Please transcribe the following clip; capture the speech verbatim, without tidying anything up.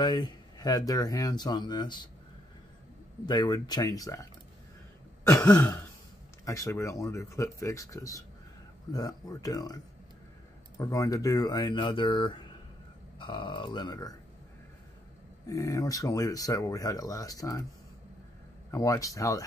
They had their hands on this, they would change that. Actually, we don't want to do clip fix because that we're doing. We're going to do another uh, limiter. And we're just going to leave it set where we had it last time. And watch how,